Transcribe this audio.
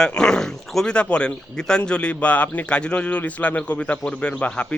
কবিতা পড়েন, গীতাঞ্জলি, বা আপনি কাজী নজরুল ইসলামের কবিতা পড়বেন বা হাফিজ।